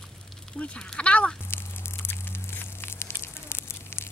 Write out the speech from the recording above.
អុយឆាក្តៅ។